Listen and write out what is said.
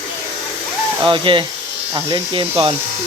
โอเค อ่ะ เล่นเกมก่อน